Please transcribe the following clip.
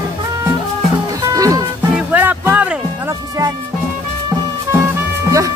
Si fuera pobre, no lo quisiera ni.